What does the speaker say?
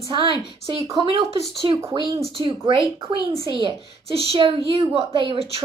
Time. So you're coming up as two queens, two great queens here to show you what they are.